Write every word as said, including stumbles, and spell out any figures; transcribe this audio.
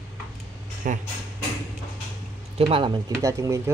Ha. Trước mắt là mình kiểm tra chân pin trước.